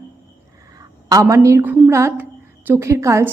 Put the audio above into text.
আমার নির্ঘুম রাত চোখের কালচে।